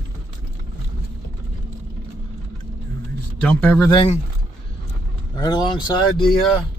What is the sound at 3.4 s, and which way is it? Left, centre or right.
Speech, centre.